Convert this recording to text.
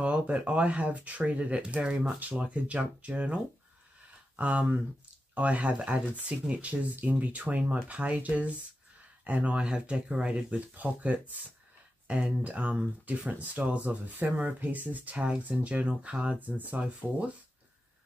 But I have treated it very much like a junk journal. I have added signatures in between my pages, and I have decorated with pockets and different styles of ephemera pieces, tags and journal cards and so forth.